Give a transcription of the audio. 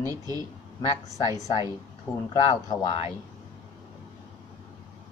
นิธิแมกไซไซทูลเกล้าถวาย